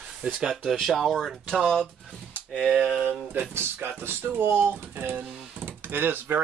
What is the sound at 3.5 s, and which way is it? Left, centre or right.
Speech, right.